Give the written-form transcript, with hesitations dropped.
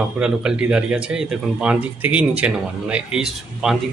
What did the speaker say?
বাঁকুড়া লোকালটি দাঁড়িয়ে আছে। এই দেখুন বাঁ দিক থেকেই নিচে নামার, মানে এই বাঁ দিক।